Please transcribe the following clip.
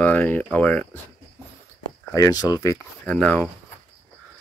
Our iron sulfate, and now.